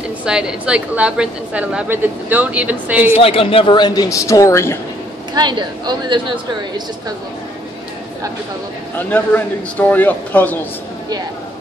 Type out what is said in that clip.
Inside it. It's like labyrinth inside a labyrinth. Don't even say. It's like a never-ending story. Kind of. Only there's no story. It's just puzzle after puzzle. A never-ending story of puzzles. Yeah.